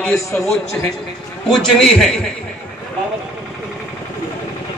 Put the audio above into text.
लिए सर्वोच्च है, पूजनीय है।